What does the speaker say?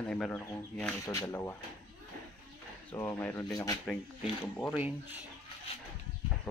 Ay meron akong yan, ito dalawa. So mayroon din akong pink of orange.